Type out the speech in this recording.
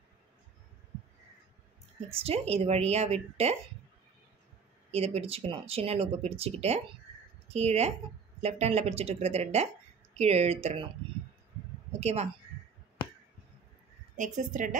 Next இது வழியாக விட்டு இதை பிடிச்சிக்கணும். சின்ன லூப்பை பிடிச்சிக்கிட்டு கீழே லெஃப்ட் ஹேண்டில் பிடிச்சிட்டு இருக்கிற த்ரெட்டை கீழே இழுத்துடணும். ஓகேவா? எக்ஸஸ் த்ரெட்டை.